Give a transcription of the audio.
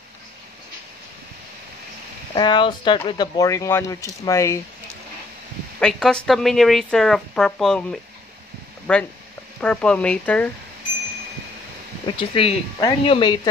I'll start with the boring one, which is my custom mini racer of purple Mater, which is a brand new Mater.